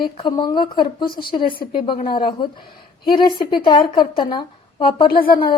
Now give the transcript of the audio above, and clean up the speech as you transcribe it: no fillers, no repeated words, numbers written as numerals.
खमंग खरपूस अशी रेसिपी बघणार आहोत. ही रेसिपी तयार करताना वापरला जाणारा